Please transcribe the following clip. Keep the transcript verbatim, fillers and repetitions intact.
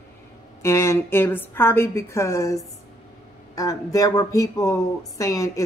And it was probably because uh, there were people saying